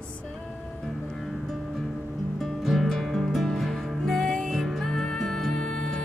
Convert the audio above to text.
נעימה.